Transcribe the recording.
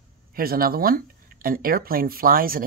Here's another one. An airplane flies at